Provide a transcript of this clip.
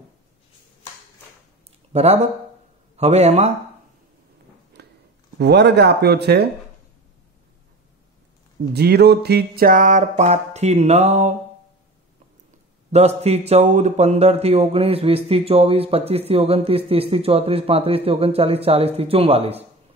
બરાબર? હવે એમાં વર્ગ આપ્યો છે 0થી 4, 5થી 9, 10થી 14, 15થી 19, 20થી 24, 25થી 29, 30થી 34, 35થી 39, 40થી 44.